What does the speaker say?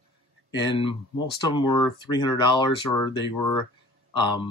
And most of them were $300, or they were